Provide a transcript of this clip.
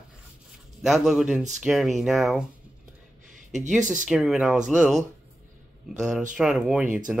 That logo didn't scare me now. It used to scare me when I was little, but I was trying to warn you to